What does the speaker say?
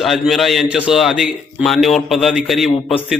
अजमेरा यांच्यासह आदी मान्यवर पदाधिकारी उपस्थित.